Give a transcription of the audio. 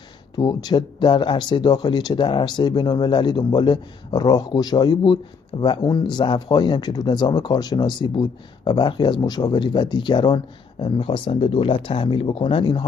تو چه در عرصه داخلی چه در عرصه بین‌المللی دنبال راهگشایی بود و اون ضعف‌هایی هم که تو نظام کارشناسی بود و برخی از مشاوری و دیگران می‌خواستن به دولت تحمیل بکنن، این‌ها.